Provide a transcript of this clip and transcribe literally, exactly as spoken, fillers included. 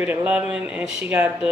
eleven, and she got the